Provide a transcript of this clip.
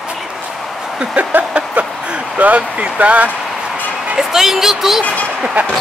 Todo aquí está. Estoy en YouTube.